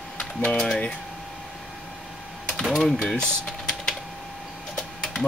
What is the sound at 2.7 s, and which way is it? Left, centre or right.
Speech, centre.